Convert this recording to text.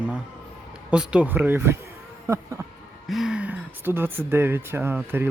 По 100 гривень. 129 тарілка.